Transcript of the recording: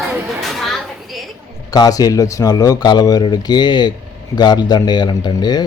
కాశీ వెళ్ళొచ్చిన వాళ్ళు కాలభైరవుడికి గారెలు దండ వేయాలంటండి.